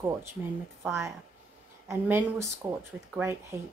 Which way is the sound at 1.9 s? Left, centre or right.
Centre.